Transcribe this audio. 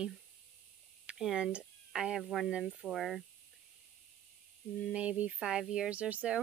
And I have worn them for maybe 5 years or so.